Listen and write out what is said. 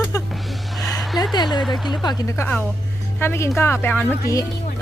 แล้วแต่เลยจะกินหรือเปล่ากินแล้วก็เอา ถ้าไม่กินก็ไปเอาอันเมื่อกี้